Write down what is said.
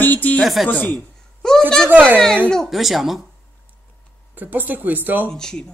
Perfetto. Così. Che gioco è? Dove siamo? Che posto è questo? In Cina.